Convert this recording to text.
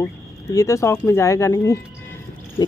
ये तो शौक में जाएगा नहीं।